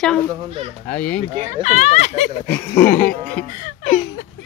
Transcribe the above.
Estos son de la... Ah, bien.